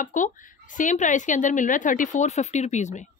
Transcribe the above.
आपको same price के अंदर मिल रहा है 3450 रुपीज़ में।